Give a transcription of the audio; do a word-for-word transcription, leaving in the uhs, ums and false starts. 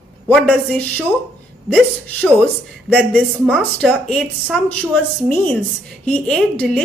What does this show? This shows that this master ate sumptuous meals. He ate delicious.